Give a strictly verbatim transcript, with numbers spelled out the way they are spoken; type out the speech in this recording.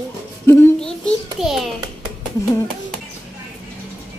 Didi there.